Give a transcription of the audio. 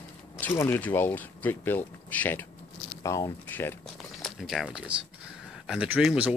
200-year-old brick-built shed, barn shed and garages. And the dream was